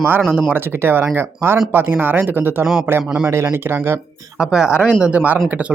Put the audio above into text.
மாறன் வந்து முறைச்சிக்கிட்டே வராங்க. மாறன் பார்த்தீங்கன்னா அரவிந்துக்கு வந்து துணை மாப்பிள்ளையா மணமேடையில் நிற்கிறாங்க. அப்போ அரவிந்த் வந்து மாறன் கிட்ட.